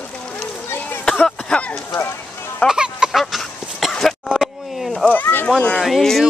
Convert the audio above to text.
Halloween, one candy.